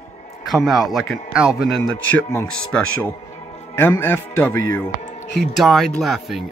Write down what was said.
Come out like an Alvin and the Chipmunks special. MFW. He died laughing.